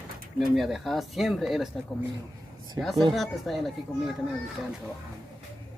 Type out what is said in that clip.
No me ha dejado, siempre él está conmigo. Sí, hace rato está él aquí conmigo también luchando, trabajando.